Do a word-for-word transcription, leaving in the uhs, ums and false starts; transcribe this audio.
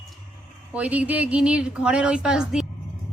ওই দিক দিয়ে গিনির ঘরের ওই পাশ দিয়ে।